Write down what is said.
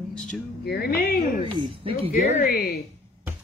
Gary Mings. Gary. Thank you, Gary.